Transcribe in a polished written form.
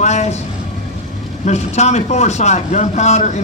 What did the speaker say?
Class. Mr. Tommy Forsythe, Gunpowder.